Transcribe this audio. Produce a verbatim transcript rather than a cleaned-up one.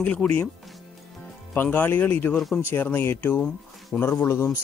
എങ്കിൽ കൂടിയും പങ്കാളികൾ ഇരുവർക്കും ചേർന്ന ഏറ്റവും ഉണർവുള്ളതും.